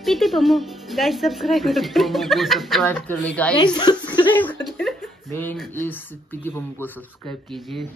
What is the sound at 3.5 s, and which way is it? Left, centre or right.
Speech, centre.